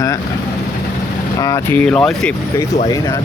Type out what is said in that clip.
ฮะ RT 110สวยๆนะครับ